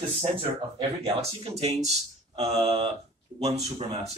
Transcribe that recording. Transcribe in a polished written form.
The center of every galaxy contains one supermassive.